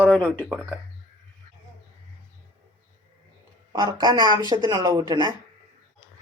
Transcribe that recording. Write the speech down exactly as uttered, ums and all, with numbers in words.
Oil ഊറ്റി കൊടുക്കാം. വറുക്കാൻ ആവശ്യത്തിനുള്ള ഊറ്റണേ.